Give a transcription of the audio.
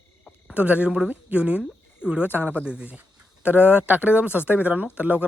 तुमच्यासाठी पुढे मी घेऊन येईन व्हिडिओ चांगल्या पद्धतीचे. तर ट्रॅक्टर एकदम स्वस्त आहे मित्रांनो, तर लवकर.